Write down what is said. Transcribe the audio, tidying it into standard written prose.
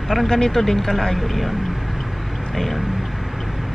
Parang ganito din kalayo yun. Ayun.